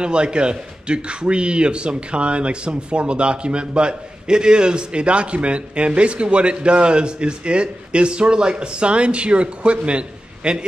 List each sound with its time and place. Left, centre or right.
0.0 s a man's voice: right